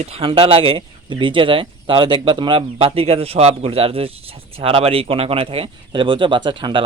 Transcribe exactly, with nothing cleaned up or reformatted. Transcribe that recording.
ঠান্ডা লাগে, ভিজে যায়, তাহলে দেখবা তোমরা বাতির কাছে সবগুলো। আর যদি সারা বাড়ি কোনায় কোনায় থাকে, তাহলে বলছো বাচ্চা ঠান্ডা।